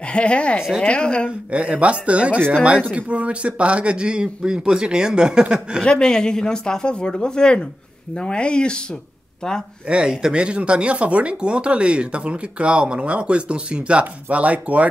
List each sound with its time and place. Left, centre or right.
0.1 s speech: left
0.6 s a woman's voice: centre
0.8 s speech: left
1.5 s speech: right
5.9 s speech: left
9.8 s speech: right